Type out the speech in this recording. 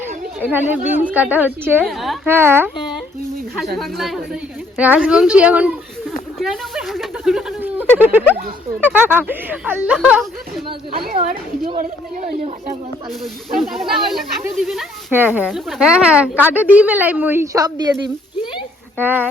এখানে বিনস কাটা হচ্ছে। হ্যাঁ, রাজবংশী এখন। আল্লাহ। হ্যাঁ হ্যাঁ হ্যাঁ হ্যাঁ, কাটে দিই মেলাই, মুই সব দিয়ে দিম। হ্যাঁ।